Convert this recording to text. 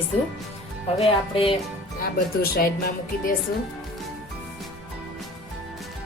હવે આપણે આ બધું સાઈડમાં મૂકી દેશું.